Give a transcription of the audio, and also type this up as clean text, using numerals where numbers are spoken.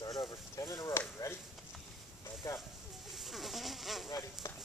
Start over. 10 in a row. Ready? Back up. Get ready.